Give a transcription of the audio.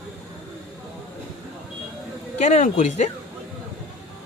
কেন এরকম করিস রে?